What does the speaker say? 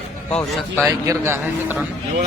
पाहू शकता, एक गिरगाय आहे मित्रांनो.